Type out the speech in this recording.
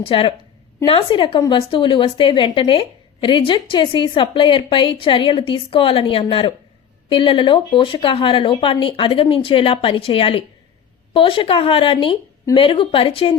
నాసి రకం వస్తువులు వస్తే వెంటనే రిజెక్ట్ చేసి సప్లయర్పై చర్యలు తీసుకోవాలని అన్నారు. పిల్లలలో పోషకాహార లోపాన్ని అధిగమించేలా పనిచేయాలి. పోషకాహారాన్ని మెరుగుపరిచేందుకు.